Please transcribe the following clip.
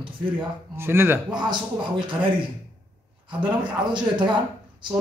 Fiiriya. Shinnida. Waxaasoo ubax way qaraar yihiin, haddana markay caloosheeda tagaan soo.